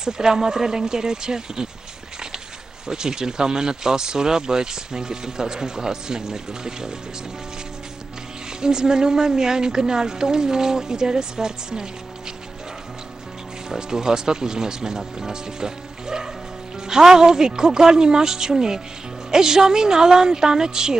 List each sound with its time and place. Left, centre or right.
0.0 s speech: centre
2.9 s speech: right
8.5 s speech: right
13.7 s speech: centre